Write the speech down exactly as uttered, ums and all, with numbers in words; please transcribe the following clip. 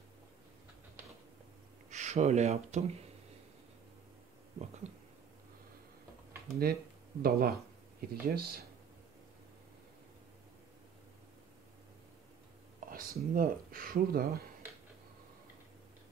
Şöyle yaptım. Bakın. Şimdi dala gideceğiz. Aslında şurada.